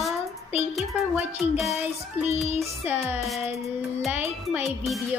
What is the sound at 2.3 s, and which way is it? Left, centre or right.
Music, left.